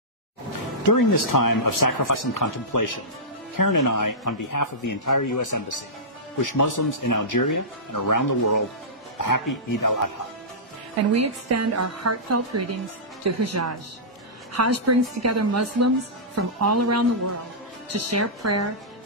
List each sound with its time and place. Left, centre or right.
0.8 s speech: left
11.1 s a woman's voice: right